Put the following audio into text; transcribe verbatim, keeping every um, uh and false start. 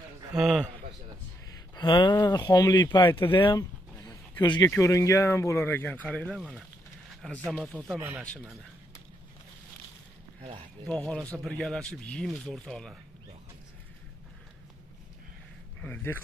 Ha. Ha, xomlik paytida ham ko'zga ko'ringan bo'lar ekan, qaranglar mana. Rizamat ota mana shu mana. Xudo xolasa birgalashib yeymiz o'rtoqlar. Mana.